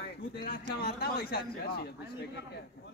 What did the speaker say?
तू तेरा अच्छा मारता वैसा अच्छा।